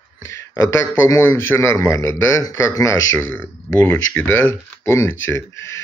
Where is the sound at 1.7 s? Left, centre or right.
Left.